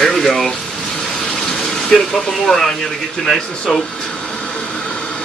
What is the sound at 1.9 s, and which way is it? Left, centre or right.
Speech, centre.